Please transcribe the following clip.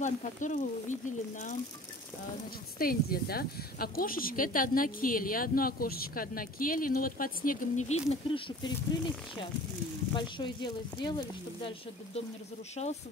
План которого вы видели на, значит, стенде, да? Окошечко — это одна келья, одно окошечко, одна келья. Ну вот под снегом не видно, крышу перекрыли сейчас. Большое дело сделали, чтобы дальше этот дом не разрушался.